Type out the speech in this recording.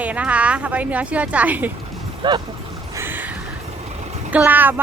นะคะไว้เนื้อเชื่อใจ กล้า